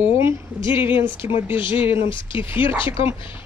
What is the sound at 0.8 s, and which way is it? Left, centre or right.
Speech, right.